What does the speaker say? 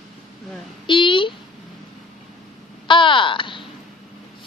一、二。